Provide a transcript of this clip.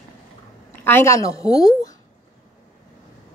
I ain't got no who?